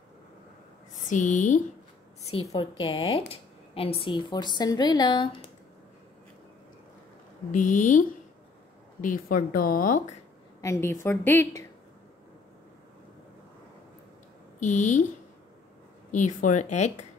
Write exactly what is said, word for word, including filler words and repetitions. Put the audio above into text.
C, C for cat and C for Cinderella. D, D for dog and D for did. E, E for egg.